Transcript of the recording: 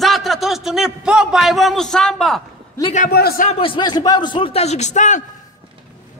Завтра тоже турнир по боевому самбо. Лига боевого самбо и смешанный бой в Республике Таджикистан.